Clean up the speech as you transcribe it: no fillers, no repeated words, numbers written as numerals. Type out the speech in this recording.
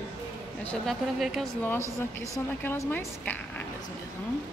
Mas já dá pra ver que as lojas aqui são daquelas mais caras mesmo.